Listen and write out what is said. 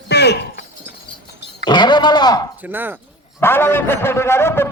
ఎర్రమల చిన్న బాల వెంకటరెడ్డి గారు.